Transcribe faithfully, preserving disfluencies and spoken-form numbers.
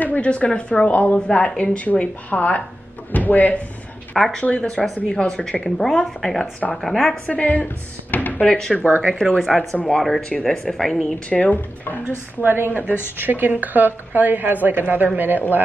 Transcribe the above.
Basically just gonna throw all of that into a pot with, actually this recipe calls for chicken broth. I got stock on accident, but it should work. I could always add some water to this if I need to. I'm just letting this chicken cook. Probably has like another minute left.